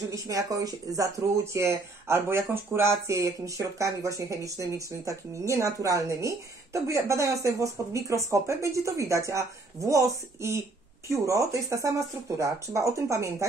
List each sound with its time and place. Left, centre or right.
0.1 s speech: right